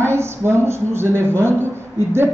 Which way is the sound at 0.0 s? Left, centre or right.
Right.